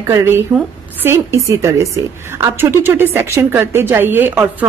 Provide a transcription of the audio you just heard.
कर रही हूँ सेम इसी तरह से आप छोटे छोटे सेक्शन करते जाइए और।